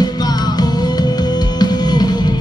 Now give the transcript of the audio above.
My own.